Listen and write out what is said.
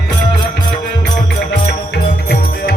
(no speech)